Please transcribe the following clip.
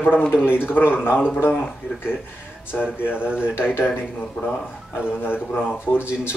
படம் மட்டும் இல்லை, இதுக்கப்புறம் ஒரு 4 படம் இருக்குது சாருக்கு. அதாவது டைட்டானிக்னு ஒரு படம், அது வந்து அதுக்கப்புறம் 4Gன்னு.